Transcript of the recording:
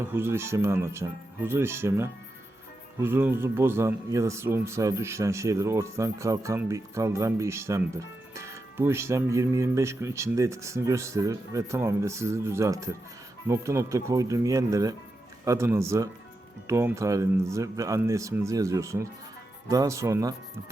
Huzur işlemi anlatacağım. Huzur işlemi, huzurunuzu bozan ya da sizi olumsuz hale düşüren şeyleri ortadan kaldıran bir işlemdir. Bu işlem 20-25 gün içinde etkisini gösterir ve tamamıyla sizi düzeltir. Nokta nokta koyduğum yerlere adınızı, doğum tarihinizi ve anne isminizi yazıyorsunuz. Daha sonra